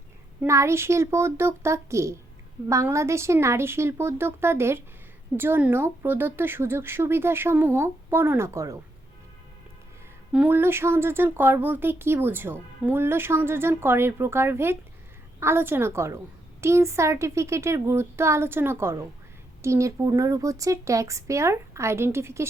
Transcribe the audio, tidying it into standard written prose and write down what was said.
নারী শিল্প উদ্যোক্তা কে? বাংলাদেশে নারী শিল্প উদ্যোক্তাদের জন্য প্রদত্ত সুযোগ সুবিধাসমূহ বর্ণনা করো। মূল্য সংযোজন কর বলতে কী বোঝো? মূল্য সংযোজন করের প্রকারভেদ আলোচনা করো। টিন সার্টিফিকেটের গুরুত্ব আলোচনা করো। টিনের পূর্ণরূপ হচ্ছে tax payer identification.